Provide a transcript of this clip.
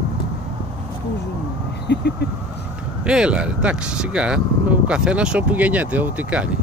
Πού ζούμε; Έλα, ρε, εντάξει, σιγά. Ο καθένας όπου γεννιέται, ό,τι κάνει.